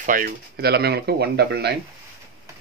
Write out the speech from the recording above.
5. இதெல்லாமே உங்களுக்கு 199.